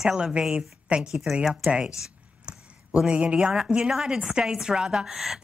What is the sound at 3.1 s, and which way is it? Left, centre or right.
Speech, right.